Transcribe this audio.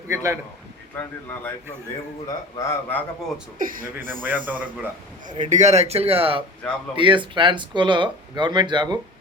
ఇట్లాంటి ఇట్లాంటి నా లైఫ్లో లేవు కూడా, రాకపోవచ్చు మేబీ నేను పోయేంత వరకు కూడా. రెడ్డి గారు యాక్చువల్గా జాబ్లో టిఎస్ ట్రాన్స్కోలో గవర్నమెంట్ జాబు.